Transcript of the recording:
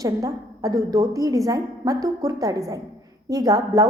ಚಂದ. ಅದು ಧೋತಿ ಡಿಸೈನ್ ಮತ್ತು ಕುರ್ತಾ ಡಿಸೈನ್. ಈಗ ಬ್ಲೌಸ್.